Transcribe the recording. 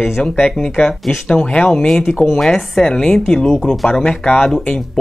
Região técnica estão realmente com um excelente lucro para o mercado em